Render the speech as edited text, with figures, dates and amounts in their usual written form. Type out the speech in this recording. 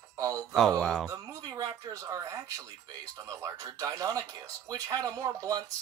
Although, the movie raptors are actually based on the larger Deinonychus, which had a more blunt